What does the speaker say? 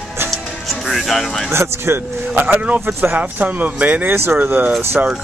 It's pretty dynamite. That's good. I don't know if it's the halftime of mayonnaise or the sour